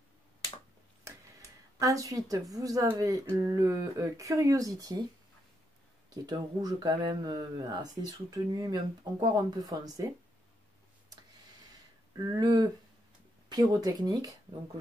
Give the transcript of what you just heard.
Ensuite, vous avez le Curiosity, qui est un rouge quand même assez soutenu, mais encore un peu foncé. Le Pyrotechnique, donc